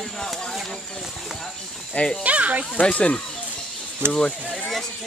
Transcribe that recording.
Hey, Bryson, move away.